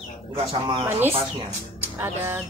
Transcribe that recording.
Enggak sama Manis. Ampasnya. Ada.